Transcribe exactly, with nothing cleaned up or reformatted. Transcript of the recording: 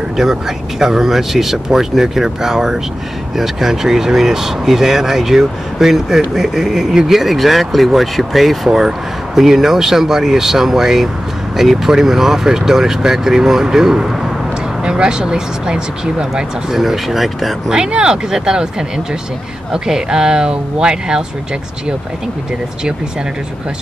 Democratic governments. He supports nuclear powers in his countries. I mean, it's, he's anti-Jew. I mean, you get exactly what you pay for. When you know somebody is some way and you put him in office, don't expect that he won't do. And Russia leases planes to Cuba and writes off. I know she liked that one. I know, because I thought it was kind of interesting. Okay, uh, White House rejects G O P. I think we did this. G O P senators request